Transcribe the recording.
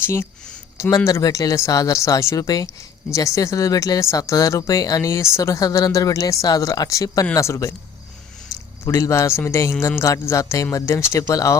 किमान दर भेटलेले 6600 रुपये, जास्तीत जास्त दर भेटलेले 7000 रुपये आणि सर्वसाधारण दर भेटले 6850 रुपये. पुढील बाजार समिती आहे हिंगणघाट, जात आहे मध्यम स्टेपल, आवक.